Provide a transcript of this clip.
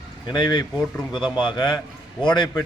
நினைவை போற்றும் விதமாக ஓடைப்பட்டி.